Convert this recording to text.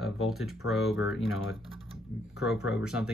voltage probe or, you know, a crow probe or something.